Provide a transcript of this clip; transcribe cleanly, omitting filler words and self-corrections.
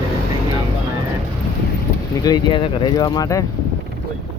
નીકળી ગયા છે ઘરે જવા માટે.